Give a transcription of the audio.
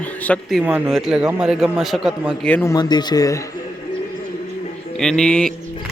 શક્તિમાનું, એટલે કે અમારે ગામમાં શકતમાં કે એનું મંદિર છે. એની.